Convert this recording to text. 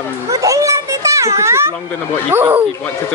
Took a trip longer than what you think you'd want to do.